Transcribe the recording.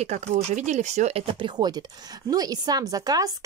И, как вы уже видели, все это приходит. Ну и сам заказ.